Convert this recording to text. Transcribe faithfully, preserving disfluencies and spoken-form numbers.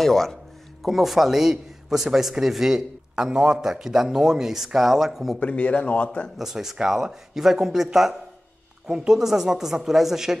Maior. Como eu falei, você vai escrever a nota que dá nome à escala como primeira nota da sua escala e vai completar com todas as notas naturais